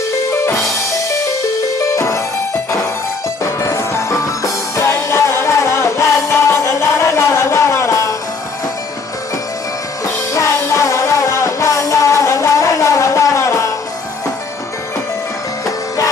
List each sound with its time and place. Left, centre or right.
0.3 s music: left
1.8 s music: left
3.4 s music: left
10.3 s music: left